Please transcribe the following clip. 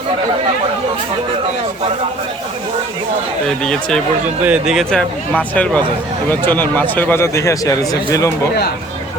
এদিকে এই পর্যন্ত, এদিকে মাছের বাজার। এবার চলেন মাছের বাজার দেখে আসি। আর হচ্ছে বিলম্ব।